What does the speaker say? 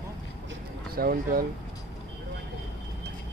712.